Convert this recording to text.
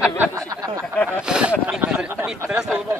Midtre sto det på.